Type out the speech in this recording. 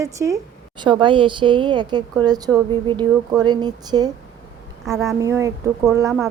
সবাই এসেই এক এক করে ছবি ভিডিও করে নিচ্ছে, আর আমিও একটু করলাম।